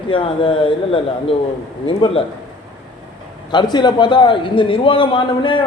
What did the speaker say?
அந்த இல்லை இல்லை இல்லை அந்த மெம்பரில் கடைசியில் பார்த்தா இந்த நிர்வாகம் ஆனவனே.